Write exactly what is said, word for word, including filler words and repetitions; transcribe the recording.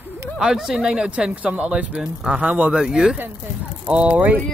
I would say nine out of ten because I'm not a lesbian. Uh huh. What about you? ten, ten. Alright.